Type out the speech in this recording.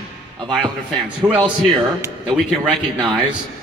Of Islander fans. Who else here that we can recognize?